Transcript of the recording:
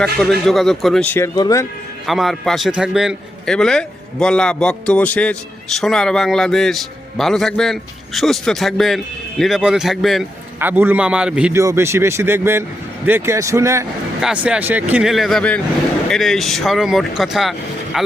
করবেন, যোগাযোগ করবেন, শেয়ার করবেন, আমার পাশে থাকবেন। এ বলে বলা বক্তব্য শেষ। সোনার বাংলাদেশ, ভালো থাকবেন, সুস্থ থাকবেন, নিরাপদে থাকবেন। আবুল মামার ভিডিও বেশি বেশি দেখবেন, দেখে শুনে কাছে আসে কিনে নিয়ে যাবেন। এটাই সরমোট কথা।